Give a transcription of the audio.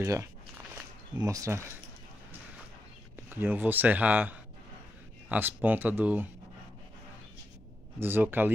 Já vou mostrar. Eu vou serrar as pontas dos eucaliptos.